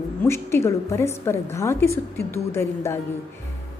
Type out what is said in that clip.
ಮುಷ್ಟಿಗಳು ಪರಸ್ಪರ ಘಾತಿಸುತ್ತಿದ್ದುದರಿಂದಾಗಿ.